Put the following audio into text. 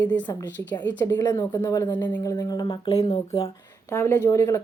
രീതിയിൽ സംരക്ഷിക്കുക. ഈ ചെടികളെ നോക്കുന്ന പോലെ തന്നെ നിങ്ങൾ നിങ്ങളുടെ മക്കളെയും നോക്കുക. രാവിലെ ജോലികളൊക്കെ.